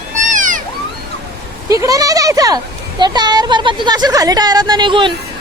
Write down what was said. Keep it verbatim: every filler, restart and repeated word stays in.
तिकडे नाही जायचं, त्या टायर बरोबर तू जाशील खाली टायरात ना निघून.